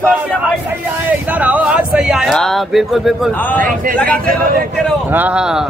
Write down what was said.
आज सही आए, इधर आओ, आज सही आए। हाँ बिल्कुल बिल्कुल, लगाते रहो, देखते रहो। हाँ हाँ।